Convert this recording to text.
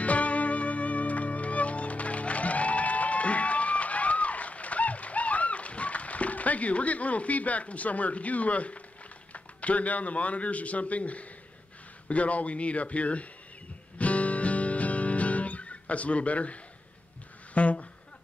Thank you. We're getting a little feedback from somewhere. Could you turn down the monitors or something? We got all we need up here. That's a little better.